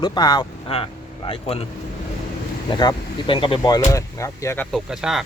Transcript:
หรือเปล่า หลายคน นะครับที่เป็นก็บ่อยๆเลยนะครับเกียร์กระตุกกระชาก